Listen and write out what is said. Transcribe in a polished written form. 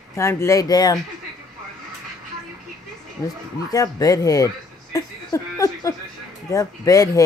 Time to lay down. You got bedhead. You got bedhead.